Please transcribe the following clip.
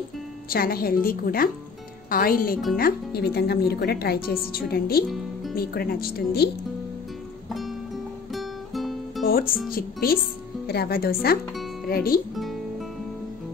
చాలా హెల్దీ కూడా, ఆయిల్ లేకుండా. ఈ విధంగా మీరు కూడా ట్రై చేసి చూడండి, మీకు కూడా నచ్చుతుంది. Oats chickpeas rava dosa ready.